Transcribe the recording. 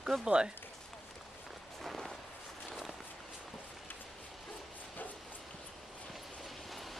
Good boy.